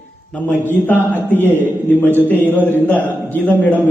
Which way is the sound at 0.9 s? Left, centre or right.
Left.